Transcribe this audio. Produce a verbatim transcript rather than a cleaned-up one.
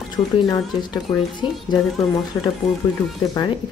ছোটই নেওয়ার চেষ্টা করেছি যাতে করে মশলাটা পুরোপুরি ঢুকতে পারে।